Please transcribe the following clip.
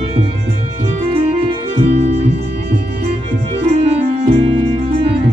(no speech)